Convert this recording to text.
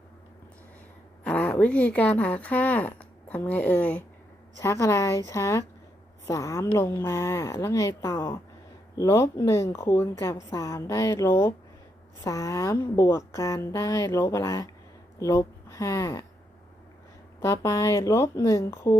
เอาละวิธีการหาค่าทำไงเอ่ย ชักอะไรชัก 3 ลงมาแล้วไงต่อ ลบ1คูณกับ3ได้ลบ3บวกกันได้ลบอะไร ลบ5ต่อไปลบ1คู